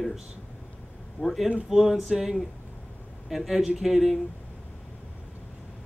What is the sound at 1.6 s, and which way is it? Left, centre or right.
Male singing, centre.